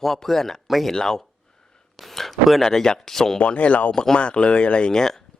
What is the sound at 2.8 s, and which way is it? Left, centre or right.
Speech, left.